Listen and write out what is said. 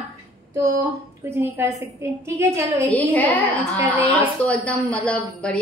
तो कुछ नहीं कर सकते। ठीक है, चलो एक दिन तो ठीक है। मैनेज कर रहे हैं। आज तो एकदम मतलब बढ़िया।